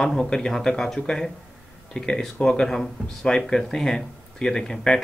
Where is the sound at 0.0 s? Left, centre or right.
Centre.